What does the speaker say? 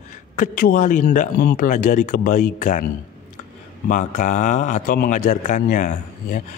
kecuali hendak mempelajari kebaikan, maka atau mengajarkannya, ya.